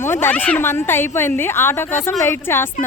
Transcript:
దర్శనం అంతా అయిపోయింది, ఆటో కోసం వెయిట్ చేస్తున్నాం.